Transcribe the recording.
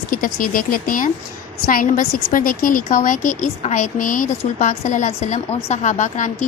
इसकी तफसीर देख लेते हैं। स्लाइड नंबर 6 पर देखें, लिखा हुआ है कि इस आयत में रसूल पाक सल्लल्लाहु अलैहि वसल्लम और सहाबा कराम की।